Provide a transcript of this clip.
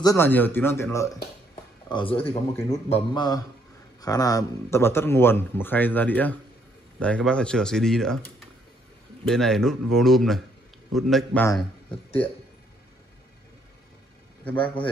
Rất là nhiều tính năng tiện lợi. Ở giữa thì có một cái nút bấm khá là bật tắt nguồn, một khay ra đĩa. Đây, các bác phải sửa CD nữa. Bên này nút volume này, nút next bài, rất tiện. Các bác có thể.